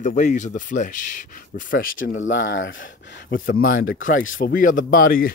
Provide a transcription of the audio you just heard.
The ways of the flesh, refreshed and alive with the mind of Christ. For we are the body.